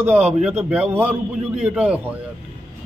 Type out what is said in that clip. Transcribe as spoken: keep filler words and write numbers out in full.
দেওয়া হবে যাতে ব্যবহার উপযোগী এটা হয় আর কি।